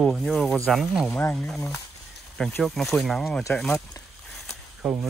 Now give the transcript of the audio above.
Như có rắn hổ mang nữa, đằng trước nó phơi nắng mà chạy mất. Không nó.